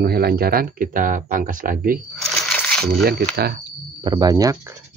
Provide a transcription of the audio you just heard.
Memenuhi lanjaran, kita pangkas lagi. Kemudian kita perbanyak.